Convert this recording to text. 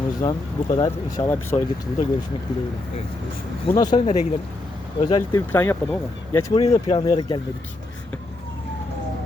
Bu kadar. İnşallah bir sonraki turda görüşmek dileğiyle. Evet, görüşmek üzere. Bundan sonra nereye gidelim? Özellikle bir plan yapmadım ama. Geç buraya da planlayarak gelmedik.